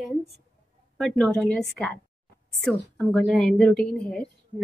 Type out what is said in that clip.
Ends, but not on your scalp. So I'm gonna end the routine here.